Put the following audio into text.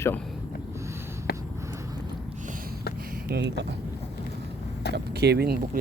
ชม นั่นต่อ กับเควินบุก